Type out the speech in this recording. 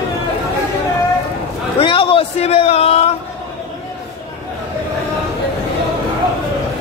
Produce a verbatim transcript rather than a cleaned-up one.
We have a see.